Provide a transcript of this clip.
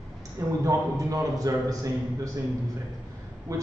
And we do not observe the same defect, which